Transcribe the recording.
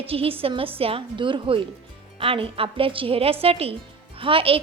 ही समस्या दूर होईल आणि आपल्या चेहऱ्यासाठी हा एक.